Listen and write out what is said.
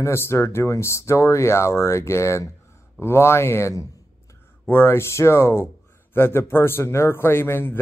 Minister doing story hour again, lying, where I show that the person they're claiming